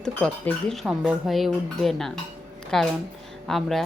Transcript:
প্রত্যেক দিন সম্ভব হয়ে উঠবে না, কারণ আমরা।